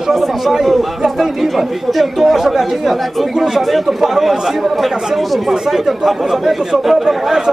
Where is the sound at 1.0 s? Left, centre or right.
Centre.